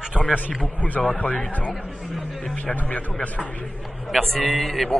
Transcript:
Je te remercie beaucoup de nous avoir accordé du temps. Et puis à tout bientôt. Merci Olivier. Merci et bon.